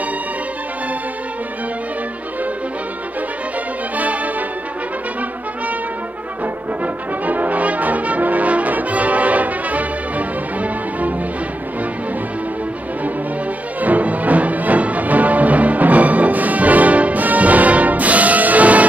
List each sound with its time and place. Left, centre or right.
3.9 s music: right
6.4 s brass instrument: right
13.7 s music: right